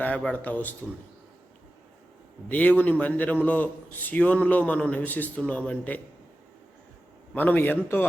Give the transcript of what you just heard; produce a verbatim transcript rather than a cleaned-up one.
రాయబడతా వస్తుంది. దేవుని మందిరంలో, సియోనులో మనం నివసిస్తున్నామంటే మనం ఎంతో.